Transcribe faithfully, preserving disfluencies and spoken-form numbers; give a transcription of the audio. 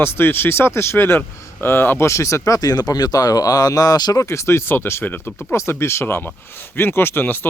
Стоїть шістдесятий швеллер е, або шістдесят п'ятий, я не пам'ятаю, а на широких стоїть сотий швеллер, тобто просто більша рама. Він коштує на сто.